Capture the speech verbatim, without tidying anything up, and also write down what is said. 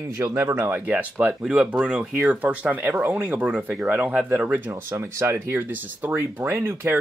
You'll never know, I guess. But we do have Bruno here. First time ever owning a Bruno figure. I don't have that original, so I'm excited here. This is three brand new characters.